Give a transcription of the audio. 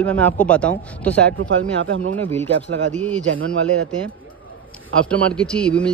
में मैं आपको बताऊं तो साइड प्रोफाइल में यहाँ पे हम लोग ने व्हील कैप्स लगा दिए, ये जेन्युइन वाले रहते हैं। आफ्टर मार्केट चाहिए ये भी मिल।